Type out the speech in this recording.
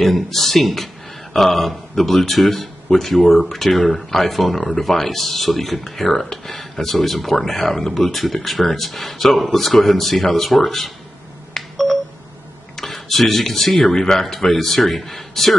And sync the Bluetooth with your particular iPhone or device so that you can pair it. That's always important to have in the Bluetooth experience. So let's go ahead and see how this works. So as you can see here, we've activated Siri. Siri.